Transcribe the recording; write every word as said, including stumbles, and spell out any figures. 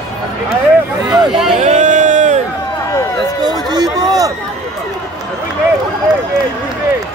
Aê, vai, dois! Let's go, Dibo! Um e meio, um e meio, um e meio.